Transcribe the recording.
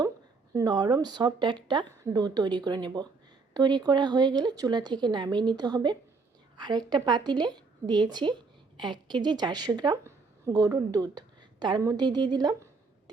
নরম সফট একটা ডো তৈরি করে নেব। তৈরি করা হয়ে গেলে চুলা থেকে নামিয়ে নিতে হবে। আর একটা পাতিলে দিয়েছি 1 কেজি 400 গ্রাম গরুর দুধ, তার মধ্যে দিয়ে দিলাম।